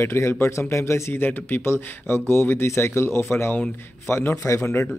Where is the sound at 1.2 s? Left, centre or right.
Left.